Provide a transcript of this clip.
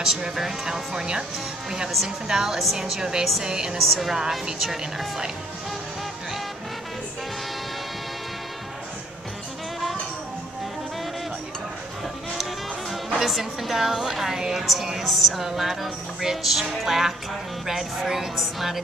Russian River in California. We have a Zinfandel, a Sangiovese, and a Syrah featured in our flight. All right. With the Zinfandel, I taste a lot of rich black and red fruits, a lot of